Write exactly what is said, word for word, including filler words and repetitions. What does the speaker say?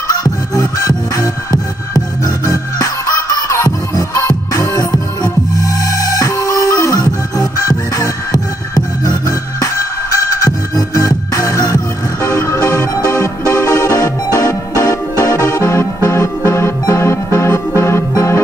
(no speech)